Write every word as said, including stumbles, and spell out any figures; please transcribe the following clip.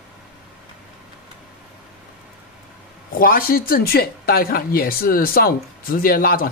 华西证券，大家看也是上午直接拉涨。